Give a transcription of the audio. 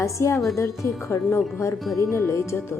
વાસિયાવદરથી ખડનો ભર ભરીને લઈ જતો.